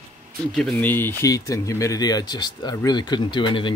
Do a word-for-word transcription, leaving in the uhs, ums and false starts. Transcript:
Given the heat and humidity, I just, I really couldn't do anything.